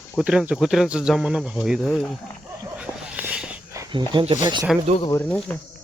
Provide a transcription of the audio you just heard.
कुत्र्यांचं कुत्र्यांचं जमाना भाऊ इथं. त्यांच्यापेक्षा आम्ही दोघं बरे नाही का?